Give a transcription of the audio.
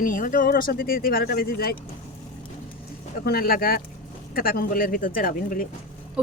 ও তো ওর ওষুধ দিতে দিতে 12টা বেজে যায়, তখন আর লাগা খাতা কম্বলের ভিতর জড়াবিন বলে।